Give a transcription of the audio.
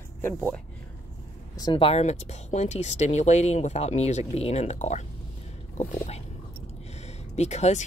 Good boy. This environment's plenty stimulating without music being in the car. Good boy. Because